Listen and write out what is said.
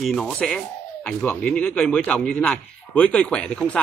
Thì nó sẽ ảnh hưởng đến những cái cây mới trồng như thế này. Với cây khỏe thì không sao.